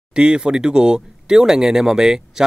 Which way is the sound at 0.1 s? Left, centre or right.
Centre.